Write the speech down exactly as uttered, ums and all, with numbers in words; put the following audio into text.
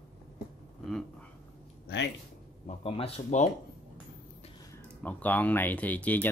Đấy, một con mắt số bốn. Một con này thì chia cho.